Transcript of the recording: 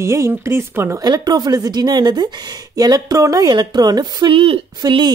Increase பண்ணும். எலக்ட்ரோஃபிலிசிட்டினா என்னது? எலக்ட்ரோனா electron, ஃபிலி.